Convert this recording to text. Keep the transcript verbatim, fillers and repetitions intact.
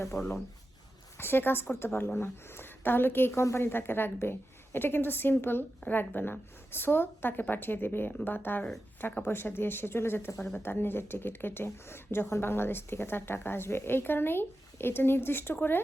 পড়লো, সে কাজ করতে পারলো না, তাহলে কি এই কোম্পানি তাকে রাখবে? এটা কিন্তু সিম্পল, রাখবে না। সো তাকে পাঠিয়ে দেবে বা তার টাকা পয়সা দিয়ে সে চলে যেতে পারবে তার নিজের টিকিট কেটে, যখন বাংলাদেশ থেকে তার টাকা আসবে। এই কারণেই এটা নির্দিষ্ট করে।